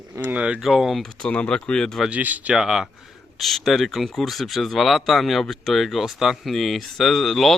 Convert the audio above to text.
Gołąb, co nam brakuje 24 konkursy przez 2 lata. Miał być to jego ostatni lot.